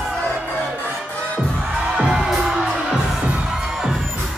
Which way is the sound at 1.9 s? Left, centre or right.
Centre.